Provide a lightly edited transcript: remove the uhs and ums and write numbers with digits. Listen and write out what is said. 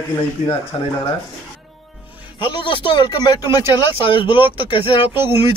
कि नहीं पीना अच्छा नहीं लग रहा है। हेलो दोस्तों, welcome back to my channel Savesh blog. तो कैसे हैं आप लोग? उम्मीद।